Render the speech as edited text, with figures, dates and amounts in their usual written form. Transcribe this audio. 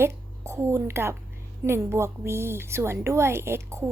x คูณกับ 1 บวก v ส่วนด้วย x คูณ